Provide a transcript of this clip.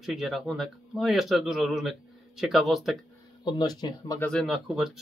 Przyjdzie rachunek. No i jeszcze dużo różnych ciekawostek odnośnie magazynu, jak Hubert.